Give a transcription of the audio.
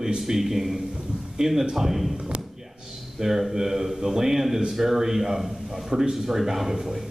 Speaking, in the type, yes, the land is very, produces very bountifully.